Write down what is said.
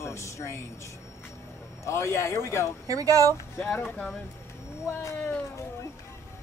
Strange. Oh yeah, here we go. Here we go. Shadow coming. Whoa.